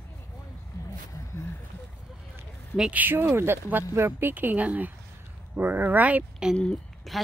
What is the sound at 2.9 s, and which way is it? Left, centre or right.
Speech, right.